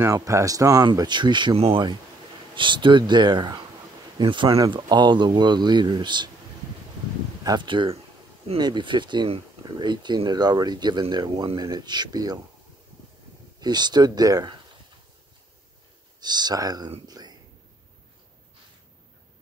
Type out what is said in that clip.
Now passed on, but Sri Srimoyi stood there in front of all the world leaders after maybe 15 or 18 had already given their 1 minute spiel. He stood there silently.